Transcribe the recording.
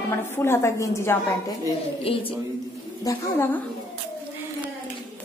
মানে ফুল হাতা গেঞ্জি জামা প্যান্টের। এই যে দেখাও দেখা।